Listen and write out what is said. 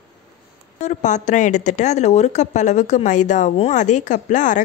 ஒரு பாத்திரம் எடுத்துகிட்டு அதில் 1 கப் அளவுக்கு மைதாவும் அதே கப்பில் அரை